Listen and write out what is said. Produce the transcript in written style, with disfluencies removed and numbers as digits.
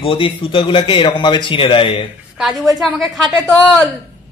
গদির সুতোগুলোকে এরকম ভাবে ছিঁড়ে দেয়। কাজু বলছে আমাকে খাটে তোল।